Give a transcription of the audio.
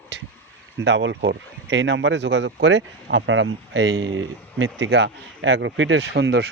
44 এই নাম্বারে যোগাযোগ করে আপনারা এই মৃত্তিকা অ্যাগ্রোফিডের সুন্দর।